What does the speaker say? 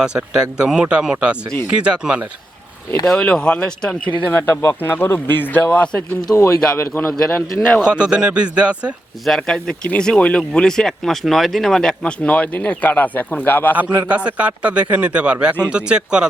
আচ্ছা, একদম মোটা মোটা আছে। কি জাত মানের? এটা হইলো হলস্টাইন ফ্রিজিয়ান একটা বকনা গরু, বীজ দেওয়া আছে, কিন্তু ওই গাবের কোনো গ্যারান্টি নেই। কতদিনের বীজ দেওয়া আছে? যার কাছ থেকে কিনেছি ওই লোক বলেছে 1 মাস 9 দিন, আমার 1 মাস 9 দিনের কার্ড আছে। এখন গাব আছে আপনার কাছে কার্ডটা দেখে নিতে পারবে, এখন তো চেক করা।